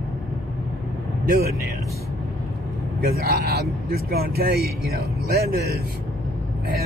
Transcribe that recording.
Doing this. Because I'm just going to tell you, you know, Linda has